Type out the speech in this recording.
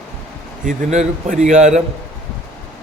ഇതിനൊരു പരിഹാരം.